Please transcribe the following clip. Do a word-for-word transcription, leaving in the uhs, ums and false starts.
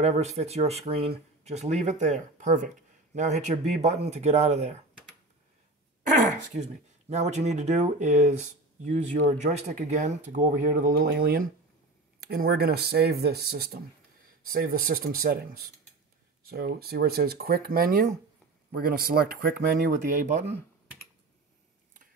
Whatever fits your screen, just leave it there. Perfect. Now hit your B button to get out of there. Excuse me. Now what you need to do is use your joystick again to go over here to the little alien, and we're gonna save this system. Save the system settings. So see where it says quick menu? We're gonna select quick menu with the A button.